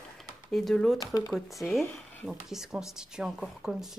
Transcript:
Et de l'autre côté, donc qui se constitue encore comme ceci.